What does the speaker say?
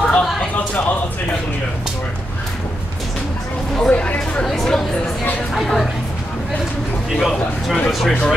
I'll tell you guys when you go. Don't worry. Oh wait, I You go. Turn, go straight, go right.